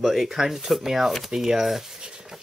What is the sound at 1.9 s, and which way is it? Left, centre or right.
Rub, centre.